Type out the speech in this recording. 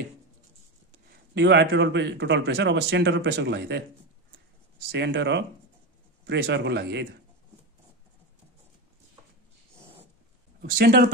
यो आयो total pressure. अब centre of प्रेसरको लागि त, सेन्टर अफ प्रेसरको लागि है त। सेन्टर।